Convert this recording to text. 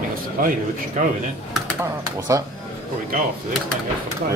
Else to play here, we should go, innit? What's that? Probably go after this, nothing else to play.